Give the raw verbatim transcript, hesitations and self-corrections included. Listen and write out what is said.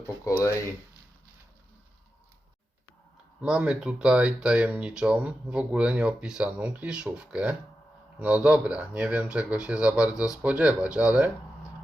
Po kolei. Mamy tutaj tajemniczą, w ogóle nieopisaną kliszówkę. No dobra, nie wiem, czego się za bardzo spodziewać, ale